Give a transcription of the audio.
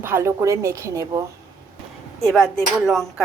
ভালো করে মেখে নেব। এবার দেব লঙ্কা।